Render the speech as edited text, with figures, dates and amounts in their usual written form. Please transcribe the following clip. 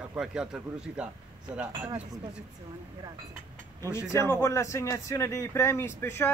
Qualche altra curiosità sarà a disposizione. Grazie. Iniziamo con l'assegnazione dei premi speciali.